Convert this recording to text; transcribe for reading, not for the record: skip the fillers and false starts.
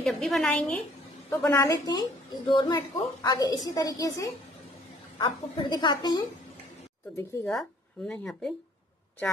डब्बी बनाएंगे, तो बना लेते हैं इस डोरमेट को। आगे इसी तरीके से आपको फिर दिखाते हैं। तो देखिएगा हमने यहाँ पे 4।